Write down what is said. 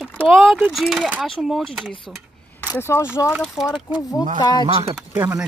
Todo dia acho um monte disso. O pessoal joga fora com vontade. Marca permanente.